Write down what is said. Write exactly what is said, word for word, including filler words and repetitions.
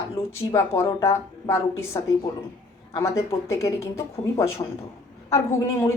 লুচি বা পরোটা বা রুটির সাথেই বলুন, আমাদের প্রত্যেকেরই কিন্তু খুবই পছন্দ। আর ঘুগনি মুড়ি।